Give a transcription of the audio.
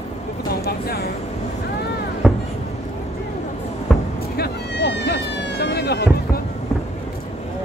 不同方向啊。你看，哇，你看下面那个好多颗。